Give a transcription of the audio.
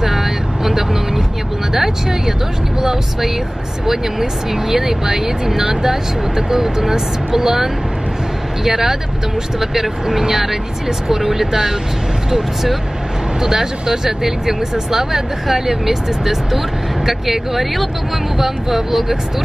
Он давно у них не был на даче, я тоже не была у своих. Сегодня мы с Вивьеной поедем на дачу. Вот такой вот у нас план. Я рада, потому что, во-первых, у меня родители скоро улетают в Турцию. Туда же, в тот же отель, где мы со Славой отдыхали вместе с Тестур. Как я и говорила, по-моему, вам в влогах с